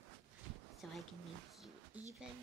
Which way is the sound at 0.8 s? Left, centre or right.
Centre.